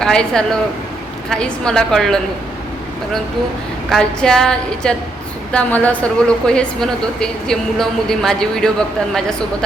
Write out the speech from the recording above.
काय झालं काहीच मला कळलं नाही. परंतु कालच्या याच्यातसुद्धा मला सर्व लोक हेच म्हणत होते, जे मुलं मुली माझे व्हिडिओ बघतात, माझ्यासोबत.